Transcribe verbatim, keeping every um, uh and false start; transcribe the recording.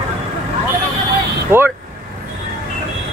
ओढ.